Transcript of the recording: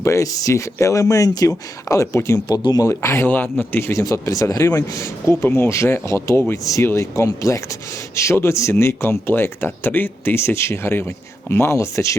Без цих елементів, але потім подумали: ай ладно, тих 850 гривень, купимо вже готовий цілий комплект. Щодо ціни комплекта 3000 гривень. Мало це чи